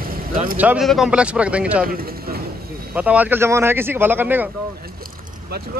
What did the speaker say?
चाबी दे दो, कॉम्प्लेक्स पर रख देंगे चाबी। बताओ आजकल जमाना है किसी का भला करने का।